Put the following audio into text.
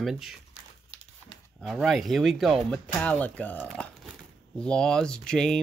All right, here we go. Metallica. Lars J.